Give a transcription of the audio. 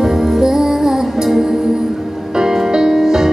Denganku.